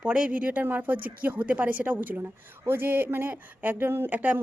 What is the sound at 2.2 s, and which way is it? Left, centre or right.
Speech, right.